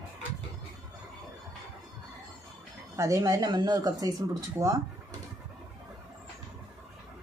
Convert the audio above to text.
அதே மாதிரி நம்ம இன்னொரு கப் சைஸும் பிடிச்சிக்குவோம்.